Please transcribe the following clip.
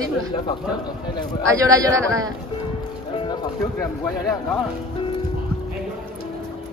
Lễ Phật trước. À, vô đây, vô đây, đây. Lễ Phật trước ra mình quay ra đó. Đó.